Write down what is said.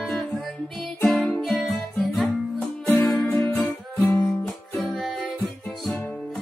Birden geldin aklıma, yakıverdin ışıkları.